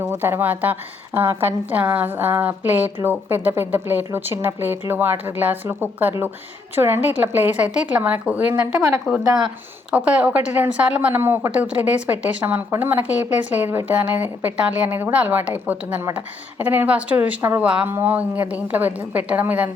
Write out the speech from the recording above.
తర్వాత ప్లేట్లు, పెద్ద పెద్ద ప్లేట్లు, చిన్న ప్లేట్లు, వాటర్ గ్లాసులు, కుక్కర్లు. చూడండి ఇట్లా ప్లేస్ అయితే ఇట్లా మనకు ఏంటంటే మనకు ఒకటి రెండు సార్లు మనము ఒక 2-3 డేస్ పెట్టేసినాం అనుకోండి, మనకి ఏ ప్లేస్లో ఏది పెట్టాలి అనేది కూడా అలవాటు అయిపోతుంది అనమాట. అయితే నేను ఫస్ట్ చూసినప్పుడు వామ్మో ఇంకా దీంట్లో పెట్టడం ఇదంతా.